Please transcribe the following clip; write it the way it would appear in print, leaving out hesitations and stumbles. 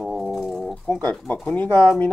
今回、国が見